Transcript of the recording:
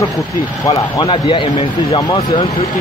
Côté. Voilà, on a déjà émincé. Généralement, c'est un truc qui